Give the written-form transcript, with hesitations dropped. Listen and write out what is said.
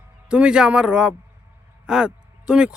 তুমি যে আমার রব, হ্যাঁ, তুমি।